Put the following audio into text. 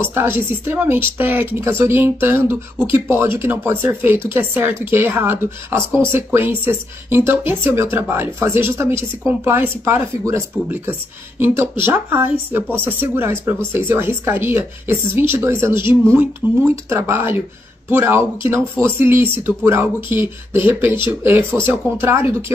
Postagens extremamente técnicas, orientando o que pode, o que não pode ser feito, o que é certo, o que é errado, as consequências. Então, esse é o meu trabalho, fazer justamente esse compliance para figuras públicas. Então, jamais eu posso assegurar isso para vocês. Eu arriscaria esses 22 anos de muito, muito trabalho por algo que não fosse lícito, por algo que, de repente, fosse ao contrário do que